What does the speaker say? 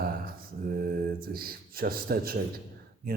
tych ciasteczek. Nie.